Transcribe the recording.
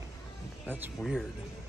That's weird.